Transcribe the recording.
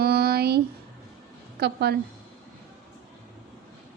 Ay, kapal.